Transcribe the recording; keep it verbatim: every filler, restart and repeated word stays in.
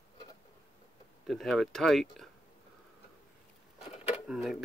Didn't have it tight. And